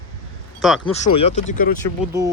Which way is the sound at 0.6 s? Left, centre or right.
Centre.